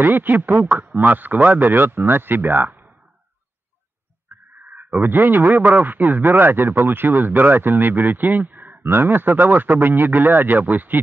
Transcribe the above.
Третий пук Москва берет на себя. В день выборов избиратель получил избирательный бюллетень, но вместо того, чтобы не глядя опустить